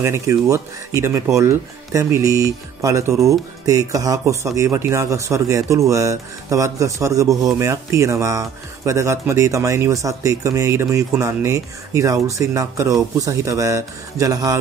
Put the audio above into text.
ගැන කිව්වොත් ඉඩමේ පොල්, තැඹිලි, පළතුරු, තේ කහ, කොස් වගේ වටිනා ගස් වර්ග ඇතුළුව තවත් ගස් වර්ග බොහෝමයක් තියෙනවා. වැදගත්ම දේ තමයි නිවසත් එක්ක මේ ඉඩම විකුණන්නේ නිරවුල් සින්නක්කර ඔප්පු සහිතව. ජල හා